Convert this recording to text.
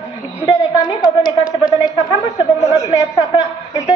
दिनै गामि गावदनि गासिबो दिनै साफ्रोमबो सुबुं मनसमाया फिसाफ्रा।